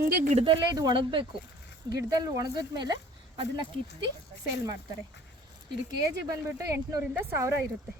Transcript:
ಹಿಂಗೆ ಗಿಡದಲ್ಲೇ ಇದು ಒಣಗಬೇಕು. ಗಿಡದಲ್ಲಿ ಒಣಗಿದ್ಮೇಲೆ ಅದನ್ನು ಕಿತ್ತಿ ಸೇಲ್ ಮಾಡ್ತಾರೆ. ಇದು ಕೆಜಿ ಬಂದುಬಿಟ್ಟು 800ರಿಂದ 1000 ಇರುತ್ತೆ.